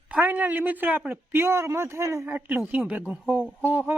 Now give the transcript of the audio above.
Finally મિત્રો, આપણે pure મધ હે ને આટલું થયું ભેગું, હો હો.